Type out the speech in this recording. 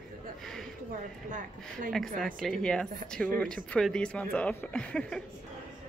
You have to wear a black, a plain Exactly, yes, to pull these ones off.